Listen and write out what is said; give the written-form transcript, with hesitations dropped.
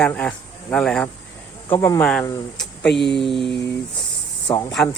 กันอ่ะนั่นแหละครับ ก็ประมาณปี